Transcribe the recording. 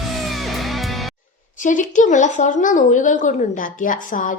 ശരിക്കുമുള്ള സ്വർണ്ണ നൂലുകൾ കൊണ്ടുണ്ടാക്കിയ സാരി.